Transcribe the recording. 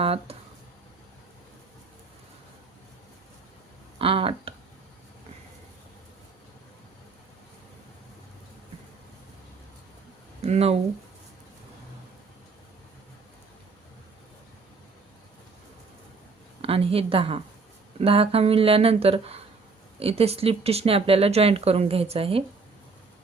7, 8, 9 आणि हे 10. 10 खांब विणल्यानंतर इथे स्लिप स्टिचने आपल्याला जॉईंट करून घ्यायचं आहे.